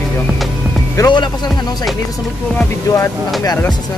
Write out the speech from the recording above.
Pero wala pa sa ano sa ini sa sunod ko nga video at nang may ara sa.